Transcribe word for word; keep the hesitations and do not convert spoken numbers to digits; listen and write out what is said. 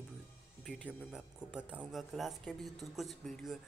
Video में मैं आपको बताऊंगा। क्लास के भी तो कुछ वीडियो।